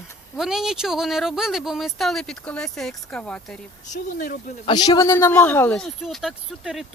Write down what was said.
Вони нічого не робили, бо ми стали під колеса екскаваторів. Що вони робили? А що вони намагались? Повністю отак всю територію.